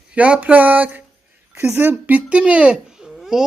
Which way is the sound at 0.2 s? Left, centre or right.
Right.